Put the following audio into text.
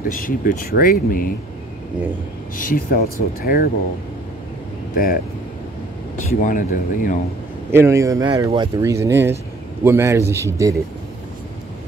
That she betrayed me. Yeah. She felt so terrible that she wanted to, you know. It don't even matter what the reason is. What matters is she did it.